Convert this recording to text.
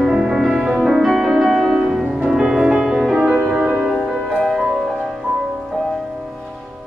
(no speech)